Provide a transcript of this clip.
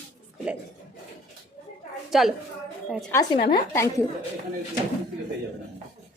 স্কুলে। চলো, আচ্ছা, আসি ম্যাম। হ্যাঁ, thank you.